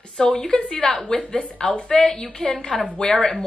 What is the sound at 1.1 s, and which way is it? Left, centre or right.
Speech, centre.